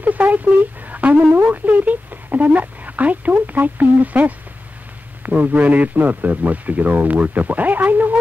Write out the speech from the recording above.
Criticize me. I'm an old lady, and I don't like being assessed. Well, Granny, it's not that much to get all worked up. I know.